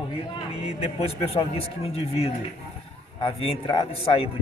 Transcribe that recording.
E depois o pessoal disse que o indivíduo havia entrado e saído.